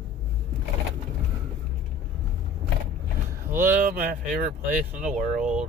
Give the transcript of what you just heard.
Hello, my favorite place in the world.